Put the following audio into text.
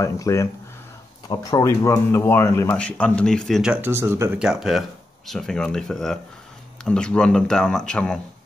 And clean. I'll probably run the wiring loom actually underneath the injectors. There's a bit of a gap here. Just my finger underneath it there. And just run them down that channel.